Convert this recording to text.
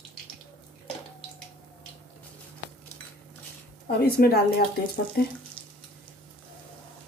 अब इसमें डाल लें आप तेज पत्ते।